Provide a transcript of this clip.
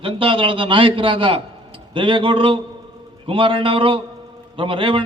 ಜನತಾದಳದ ನಾಯಕರಾದ ದೇವೇಗೌಡರು, ಕುಮಾರಣ್ಣವರು, ನಮ್ಮ ರೇವಣ್ಣ.